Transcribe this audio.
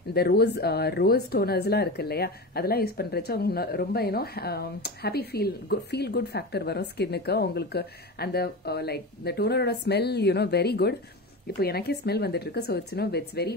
இந்த ரோஸ் டோனர்ஸ்லாம் இருக்கு இல்லையா, அதெல்லாம் யூஸ் பண்ணுறச்சு அவங்க ரொம்ப happy feel good factor வரும் ஸ்கின்னுக்கு. உங்களுக்கு அந்த லைக் இந்த டோனரோட smell very good. இப்போ எனக்கே ஸ்மெல் வந்துட்டு இருக்கு. So it's very.